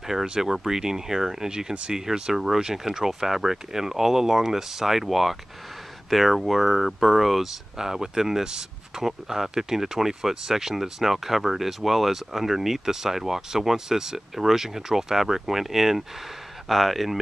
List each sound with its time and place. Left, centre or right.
0.4 s speech: centre
7.7 s speech: centre